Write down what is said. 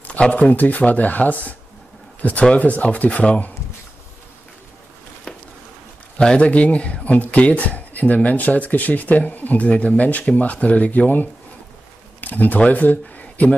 Abgrundtief war der Hass des Teufels auf die Frau. Leider ging und geht in der Menschheitsgeschichte und in der menschgemachten Religion den Teufel immer